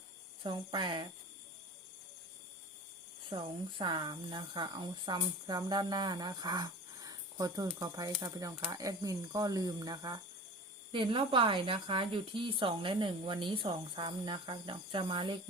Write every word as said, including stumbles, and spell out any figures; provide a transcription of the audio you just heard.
สองแปด สองสามนะคะ เอาซ้ำซ้ำด้านหน้านะคะ ขอโทษขออภัยค่ะพี่น้องคะแอดมินก็ลืมนะคะ เด่นรอบบ่ายนะคะ อยู่ที่สองและหนึ่งวันนี้สองซ้ำนะคะพี่น้องจะมาเลข